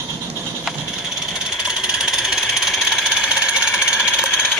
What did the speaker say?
(no speech)